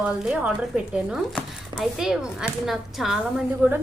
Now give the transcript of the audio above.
వాళ్ళది ఆర్డర్ పెట్టాను. అయితే అది నాకు చాలామంది కూడా.